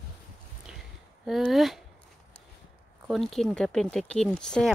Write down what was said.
เอ้ย คนกินก็เป็นแต่กินแซ่บ